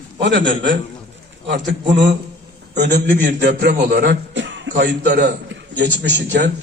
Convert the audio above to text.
O nedenle artık bunu önemli bir deprem olarak kayıtlara geçmiş iken.